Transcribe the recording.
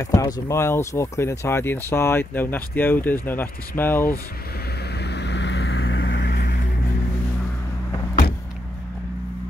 5,000 miles, all clean and tidy inside, no nasty odours, no nasty smells.